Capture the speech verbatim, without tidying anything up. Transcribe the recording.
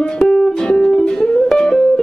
(no speech)